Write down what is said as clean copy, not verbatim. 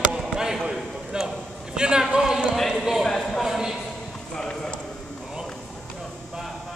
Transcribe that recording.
Right here. No. If you're not going, you're under the guard. You're going next. No, 5, 5.